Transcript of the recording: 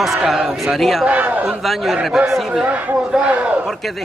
Nos causaría un daño irreversible, porque.